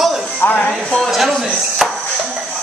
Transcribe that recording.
Alright. Gentlemen.